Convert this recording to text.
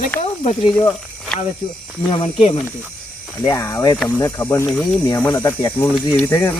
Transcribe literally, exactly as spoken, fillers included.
અને કયો ભત્રીજો આવે છે મહેમાન કે મને? એટલે આવે, તમને ખબર નહીં, મહેમાન હતા, ટેકનોલોજી એવી થઈ ને.